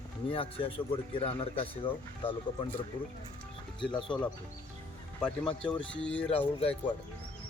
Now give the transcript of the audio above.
मी अक्षय अशोक गोडके, राहणार कासेगाव, तालुका पंढरपूर, जिल्हा सोलापूर. पाठीमागच्या वर्षी राहुल गायकवाड.